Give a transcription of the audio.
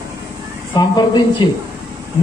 సంప్రదించి.